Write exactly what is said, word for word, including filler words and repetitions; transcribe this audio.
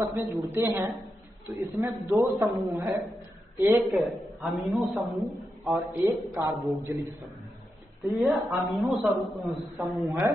में जुड़ते हैं तो इसमें दो समूह है, एक अमीनो समूह और एक कार्बोक्सिलिक समूह। तो ये अमीनो समूह है।